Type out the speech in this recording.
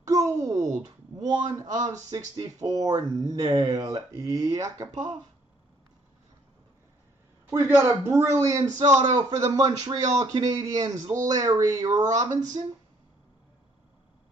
Gold, 1 of 64, Nail Yakupov. We've got a brilliance auto for the Montreal Canadiens, Larry Robinson.